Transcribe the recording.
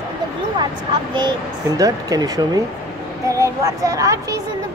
And the blue ones are veins. In that, can you show me? The red ones are arteries and the